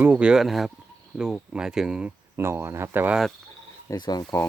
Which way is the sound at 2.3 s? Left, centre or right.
Right.